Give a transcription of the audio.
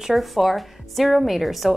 for 0 meters. So